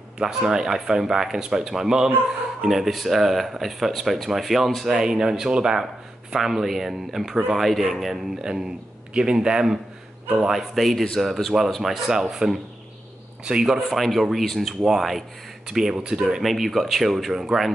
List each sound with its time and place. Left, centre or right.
0.2 s speech: centre
13.7 s speech: centre
16.4 s speech: centre